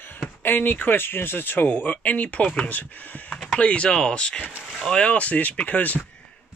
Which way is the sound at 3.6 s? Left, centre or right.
Left.